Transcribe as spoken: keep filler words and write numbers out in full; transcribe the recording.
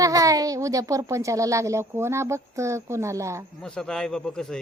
हाय, उद्या परपंचाला लागल्या कोण बघत कोणाला. मग आता आई बाबा कसं आहे.